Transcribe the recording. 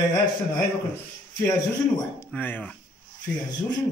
هاي السنة هاي فيها زوج أنواع. ايوا. فيها زوج.